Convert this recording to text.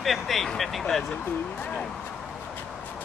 15, 15:30.